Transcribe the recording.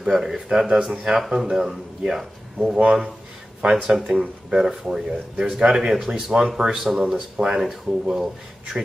Better. If that doesn't happen, then yeah, move on, find something better for you. There's got to be at least one person on this planet who will treat